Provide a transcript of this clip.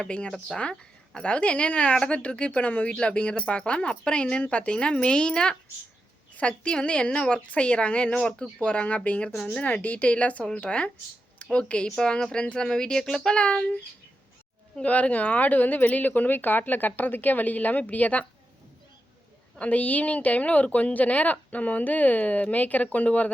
அப்படிங்கிறது தான். அதாவது என்னென்ன நடந்துகிட்ருக்கு இப்போ நம்ம வீட்டில் அப்படிங்கிறத பார்க்கலாம். அப்புறம் என்னென்னு பார்த்தீங்கன்னா, மெயினாக சக்தி வந்து என்ன ஒர்க் செய்கிறாங்க, என்ன ஒர்க்குக்கு போகிறாங்க அப்படிங்கிறத வந்து நான் டீட்டெயிலாக சொல்கிறேன். ஓகே, இப்போ வாங்க ஃப்ரெண்ட்ஸ், நம்ம வீடியோக்குள்ளே போகலாம். இங்கே பாருங்க, ஆடு வந்து வெளியில் கொண்டு போய் காட்டில் கட்டுறதுக்கே வழி இல்லாமல் இப்படியே தான் அந்த ஈவினிங் டைமில் ஒரு கொஞ்ச நேரம் நம்ம வந்து மேய்க்கிறதுக்கு கொண்டு போகிறது.